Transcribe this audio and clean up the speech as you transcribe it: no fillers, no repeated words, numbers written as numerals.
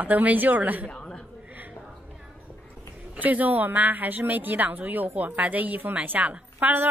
都没救了。最终我妈还是没抵挡住诱惑，把这衣服买下了。花了多